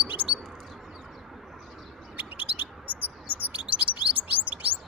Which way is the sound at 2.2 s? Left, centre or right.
Right.